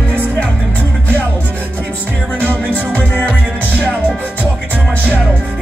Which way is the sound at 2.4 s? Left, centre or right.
Left.